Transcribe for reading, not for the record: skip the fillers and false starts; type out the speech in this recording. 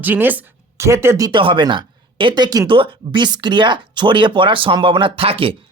জিনিস খেতে দিতে হবে না, এতে কিন্তু বিষক্রিয়া ছড়িয়ে পড়ার সম্ভাবনা থাকে।